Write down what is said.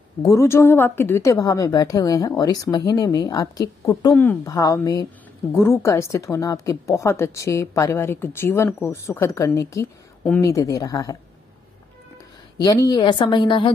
गुरु जो है वो आपके द्वितीय भाव में बैठे हुए हैं और इस महीने में आपके कुटुंब भाव में गुरु का स्थित होना आपके बहुत अच्छे पारिवारिक जीवन को सुखद करने की उम्मीदें दे रहा है। यानी ये ऐसा महीना है।